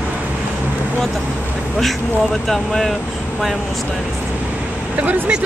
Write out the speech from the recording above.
Роботах, так би мовити, а ми маємо можливість. Та ви розумієте,